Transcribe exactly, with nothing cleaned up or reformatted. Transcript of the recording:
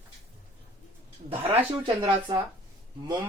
Dharashiv चंद्राचा.